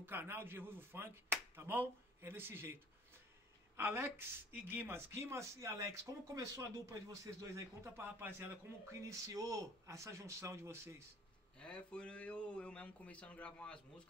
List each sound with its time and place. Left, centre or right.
0.0 s speech: right
11.5 s speech: centre